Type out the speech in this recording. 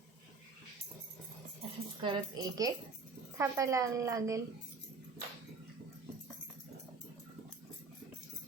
असंच करत एक एक थापायला लागेल.